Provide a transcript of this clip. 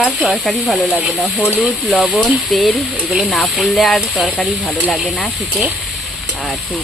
আর তরকারি ভালো লাগে না। হলুদ, লবণ, তেল এগুলো না পড়লে আর তরকারি ভালো লাগে না খেতে। আর সেই।